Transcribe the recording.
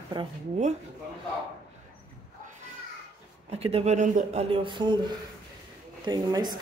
Pra rua. Aqui da varanda ali ao fundo tem uma escada.